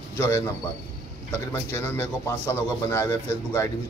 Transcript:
जो है नंबर। तकरीबन चैनल मेरे को 5 साल होगा बनाए हुए, फेसबुक आईडी भी।